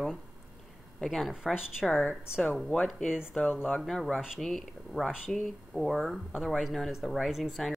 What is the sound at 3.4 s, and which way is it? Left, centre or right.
Speech, left.